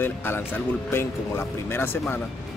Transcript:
A lanzar bullpen como la primera semana.